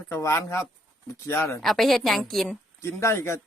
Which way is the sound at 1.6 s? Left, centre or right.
Centre.